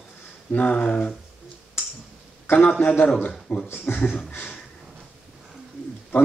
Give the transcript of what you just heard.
На канатная дорога. Вот.